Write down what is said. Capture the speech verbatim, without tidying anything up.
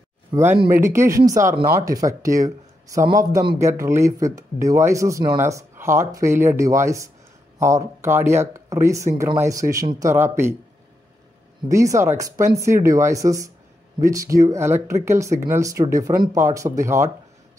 When medications are not effective, some of them get relief with devices known as heart failure device or cardiac resynchronization therapy. These are expensive devices which give electrical signals to different parts of the heart.